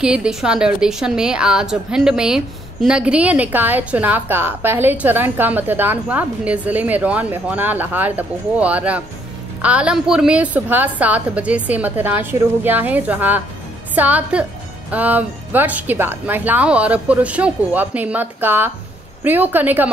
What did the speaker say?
के दिशा निर्देशन में आज भिंड में नगरीय निकाय चुनाव का पहले चरण का मतदान हुआ। भिंड जिले में रौन, मेहोना, लहार, दबोह और आलमपुर में सुबह 7 बजे से मतदान शुरू हो गया है, जहां 7 वर्ष के बाद महिलाओं और पुरुषों को अपने मत का प्रयोग करने का।